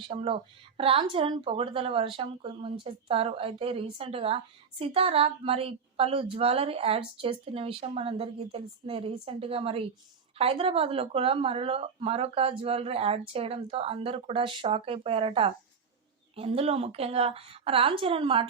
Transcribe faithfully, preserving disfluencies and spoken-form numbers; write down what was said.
విషయంలో రామ్ చరణ్ పొగడ్తల వర్షం ముంచెత్తారు. అయితే రీసెంట్గా సితార మరి పలు జ్యువెలరీ యాడ్స్ చేస్తున్న విషయం మనందరికీ తెలిసిందే. రీసెంట్గా మరి హైదరాబాద్లో కూడా మరలో మరొక జ్యువెలరీ యాడ్ చేయడంతో అందరూ కూడా షాక్ అయిపోయారట. ఇందులో ముఖ్యంగా రామ్ చరణ్ మాట్లా.